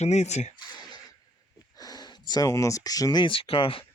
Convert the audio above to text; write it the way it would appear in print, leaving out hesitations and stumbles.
Пшениці. Це у нас пшеничка.